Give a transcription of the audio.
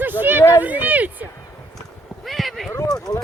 Защита, верніться!